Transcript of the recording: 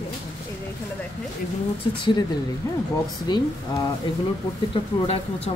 এই যে এখানে দেখাই, এগুলো হচ্ছে ছেলেদের রিং, হ্যাঁ, বক্স রিং। এগুলোর প্রত্যেকটা প্রোডাক্ট হচ্ছে।